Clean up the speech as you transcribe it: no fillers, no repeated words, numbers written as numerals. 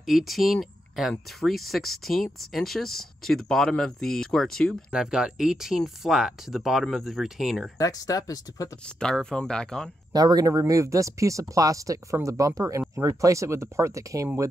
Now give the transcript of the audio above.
18 and 3/16 inches to the bottom of the square tube, and I've got 18 flat to the bottom of the retainer. Next step is to put the styrofoam back on. Now we're going to remove this piece of plastic from the bumper and replace it with the part that came with